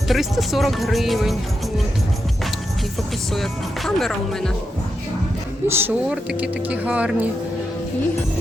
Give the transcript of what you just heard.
340 гривень. От. І фокусує камера у мене. І шортики такі гарні. І